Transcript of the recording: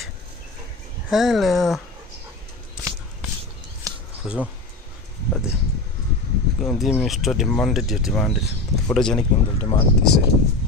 Hello. གོ་སོང་། ཨ་དེ། འདི་Mister Demanded ཡོད། Demanded. Photogenic མིང་དུ་Demanded དེ་ཟེར།